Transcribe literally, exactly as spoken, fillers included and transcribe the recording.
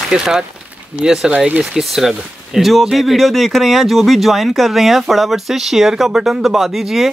इसके साथ ये सर आएगी इसकी श्रग यानी जैकेट। जो भी वीडियो देख रहे हैं, जो भी ज्वाइन कर रहे हैं, फटाफट से शेयर का बटन दबा दीजिए।